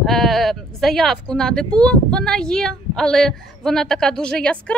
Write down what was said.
Заявку на депо, вона є, але вона така дуже яскрава.